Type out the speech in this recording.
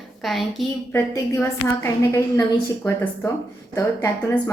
कारण की प्रत्येक दिवस हा काही ना काही नवीन शिकवत असतो, तर त्यातूनच.